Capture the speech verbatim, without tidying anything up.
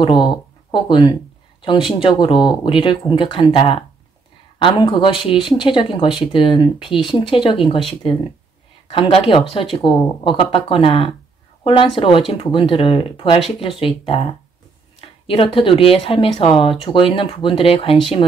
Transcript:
혹은 정신적으로 우리를 공격한다. 암은 그것이 신체적인 것이든 비신체적인 것이든 감각이 없어지고 억압받거나 혼란스러워진 부분들을 부활시킬 수 있다. 이렇듯 우리의 삶에서 죽어있는 부분들의 관심을